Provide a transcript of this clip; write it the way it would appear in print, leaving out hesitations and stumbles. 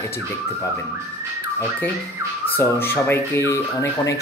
এটি দেখতে পাবেন। ওকে, সো সবাইকে অনেক অনেক।